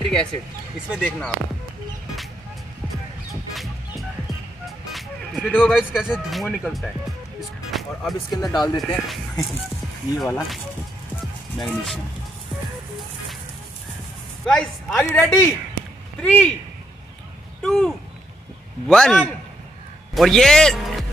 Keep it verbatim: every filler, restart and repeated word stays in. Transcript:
Acid, इसमें देखना आप, इसमें देखो गाइस कैसे धुआं निकलता है। इस, और अब इसके अंदर डाल देते हैं ये वाला magnesium. Guys are you ready? Three two one. और ये।